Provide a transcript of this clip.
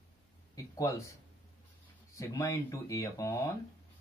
Equals sigma into A upon।